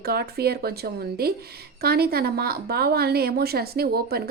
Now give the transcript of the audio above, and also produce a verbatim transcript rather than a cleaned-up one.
God fear కొంచెం ఉంది, కానీ తన మా భావాల్ని, ఎమోషన్స్ని ఓపెన్గా.